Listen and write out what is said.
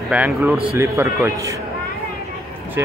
Bangalore sleeper coach.